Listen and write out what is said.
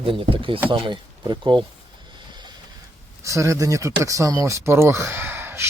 Всередині такий самий прикол. Всередині тут так само ось порог.